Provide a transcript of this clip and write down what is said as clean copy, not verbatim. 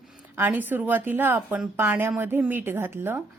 आणि सुरुवातीला आपण पाण्यामध्ये मीठ घातलं.